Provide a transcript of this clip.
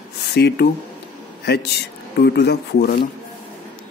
C2H2 to the 4 आला.